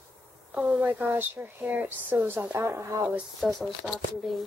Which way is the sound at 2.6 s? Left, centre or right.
Right.